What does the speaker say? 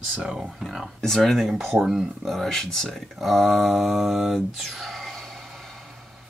So, you know. Is there anything important that I should say?